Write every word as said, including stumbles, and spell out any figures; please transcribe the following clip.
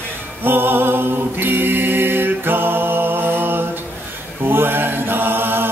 Oh dear God, when I